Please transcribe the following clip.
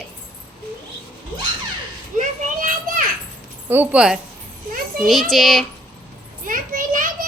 ઉપર, નીચે.